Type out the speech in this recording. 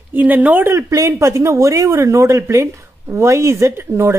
இந்த nodal plane பார்த்தீங்கன்னா ஒரே ஒரு nodal plane YZ nodal.